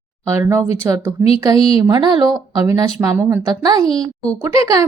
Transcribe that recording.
अर्णव विचारतो, मी काही म्हणालो? अविनाश मामा म्हणतात, नाही, तू कुठे काय.